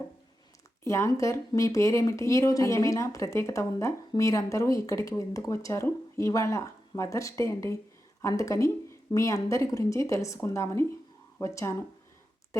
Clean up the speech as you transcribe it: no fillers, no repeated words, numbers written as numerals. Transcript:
Anchor, మీ పేరేమిటి? ఈరోజు ఏమైనా ప్రత్యేకత ఉందా? మీరందరూ ఇక్కడికి ఎందుకు వచ్చారు? ఇవాళ మదర్స్ డే అండి, అందుకని మీ అందరి గురించి తెలుసుకుందామని వచ్చాను.